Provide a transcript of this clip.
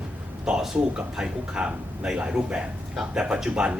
ต่อสู้กับภัยคุกคามในหลายรูปแบบ ครับ แต่ปัจจุบัน